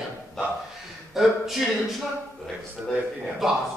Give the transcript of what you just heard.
Da. Ćirilična? Rekli ste da je jeftinija. Da.